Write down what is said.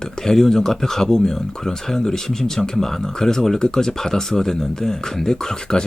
대리운전 카페 가보면 그런 사연들이 심심치 않게 많아. 그래서 원래 끝까지 받았어야 됐는데 근데 그렇게까지.